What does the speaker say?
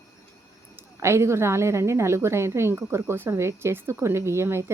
ఐదుగురు రాలేరండి, నలుగురు అయినారు. ఇంకొకరి కోసం వెయిట్ చేస్తూ కొన్ని బియ్యం అయితే.